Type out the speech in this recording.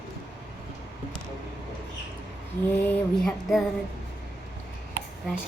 Yeah, we have done. Last.